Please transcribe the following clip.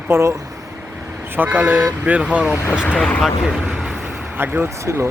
তারপরও সকালে বের হওয়ার অভ্যাসটা থাকে, আগেও ছিল।